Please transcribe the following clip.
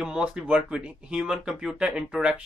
You mostly work with human computer interaction.